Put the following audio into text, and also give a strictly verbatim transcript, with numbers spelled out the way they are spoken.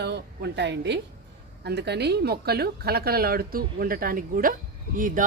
ఉంటాయండి. అందుకని మొక్కలు కలకలలాడుతూ ఉండటానికి కూడా ఈ దా.